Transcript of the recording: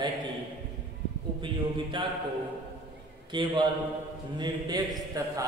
है कि उपयोगिता को केवल निरपेक्ष तथा।